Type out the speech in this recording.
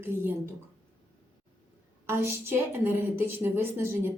Клієнток. А ще енергетичне виснаження.